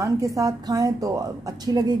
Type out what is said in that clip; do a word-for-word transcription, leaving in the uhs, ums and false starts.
के साथ खाएं तो अच्छी लगेगी।